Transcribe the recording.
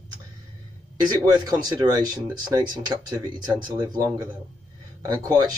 Is it worth consideration that snakes in captivity tend to live longer though? I'm quite